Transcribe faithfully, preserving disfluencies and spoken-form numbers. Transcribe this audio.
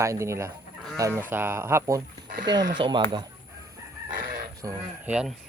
Din nila. Lalo na sa hapon, pati naman sa umaga. So, ayan.